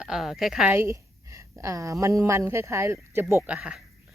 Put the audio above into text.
คล้ายๆมันๆคล้ายๆจะบกอะค่ะ